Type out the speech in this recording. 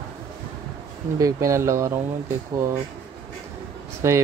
Back panel लगा रहा हूँ मैं, देखो आप। सही।